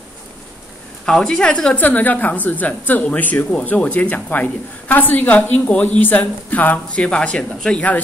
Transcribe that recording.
好，接下来这个症呢叫唐氏症，这我们学过，所以我今天讲快一点。它是一个英国医生唐先发现的，所以以他的。